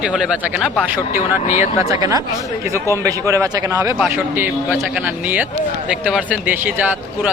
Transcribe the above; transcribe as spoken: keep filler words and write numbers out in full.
হলে বেচা কেনা, বাষট্টি ওনার নিয়ত বেচা কেনা, কিছু কম বেশি করে বেচা কেনা হবে। বাষট্টি বেচা কেনার নিয়ত। দেখতে পাচ্ছেন দেশি জাত কুড়া।